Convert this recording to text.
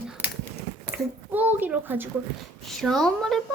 돋보기를 가지고 실험을 해봐.